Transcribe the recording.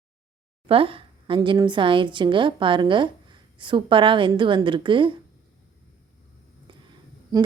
இப்போ 5 நிமிஷம் ஆயிடுச்சுங்க. பாருங்கள், சூப்பராக வெந்து வந்திருக்கு. இந்த